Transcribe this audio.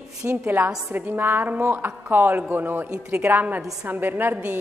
Finte lastre di marmo accolgono il trigramma di San Bernardino.